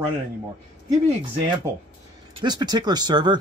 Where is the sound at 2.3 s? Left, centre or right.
Centre.